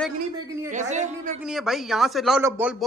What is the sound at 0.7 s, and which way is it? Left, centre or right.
Speech, centre.